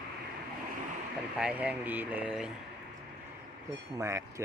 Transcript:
พันท้ายแห้งดีเลย ลูกหมาก